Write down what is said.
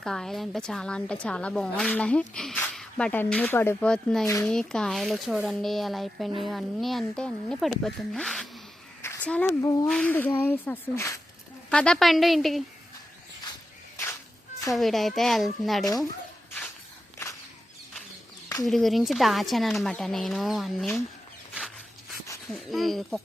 కాయలు అంటే చాలా అంటే చాలా బాగున్నాయి. బట్ అన్నీ పడిపోతున్నాయి కాయలు. చూడండి ఎలా అయిపోయినాయి అన్నీ, అంటే అన్నీ పడిపోతున్నాయి. చాలా బాగుంది గైస్ అసలు. పద పండు ఇంటికి. సో వీడైతే వెళ్తున్నాడు. వీడి గురించి దాచాను అనమాట నేను అన్నీ.